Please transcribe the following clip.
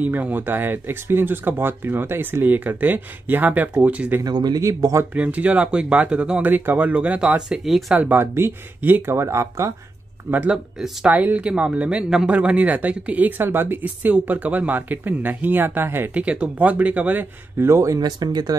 Premium होता है, experience उसका बहुत प्रीमियम होता है, इसलिए ये करते हैं। यहाँ पे आपको वो चीज़ देखने को मिलेगी, बहुत प्रीमियम चीज़ है। और आपको एक बात बताता हूँ, अगर ये कवर लोगे ना तो आज से एक साल बाद भी ये कवर आपका मतलब स्टाइल के मामले में नंबर 1 ही रहता है, क्योंकि एक साल बाद भी इससे ऊपर कवर मार्केट में नहीं आता है, ठीक है। तो बहुत बड़े कवर है, लो इन्वेस्टमेंट की तरह।